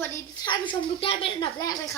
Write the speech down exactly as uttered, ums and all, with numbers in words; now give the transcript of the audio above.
วัสดีท่านผู้ชมทุกท่านเป็นอันดับแรกเลยค่ะ